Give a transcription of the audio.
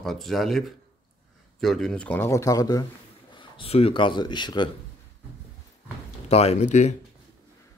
Düzəlib. Gördüyünüz qonaq otağıdır. Suyu, qazı, işığı daimidir.